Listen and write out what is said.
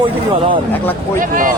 35 হাজার। 1,35,000।